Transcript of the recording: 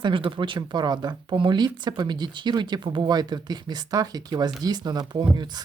Це, між прочим, порада. Помоліться, помедитіруйте, побувайте в тих містах, які вас дійсно наповнюють.